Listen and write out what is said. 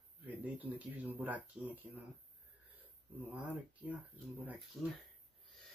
Vedei tudo aqui, fiz um buraquinho aqui no aro aqui, ó. Fiz um buraquinho.